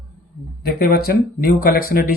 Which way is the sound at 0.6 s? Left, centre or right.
Left.